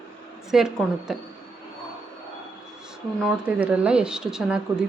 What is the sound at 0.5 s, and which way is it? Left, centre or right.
Speech, centre.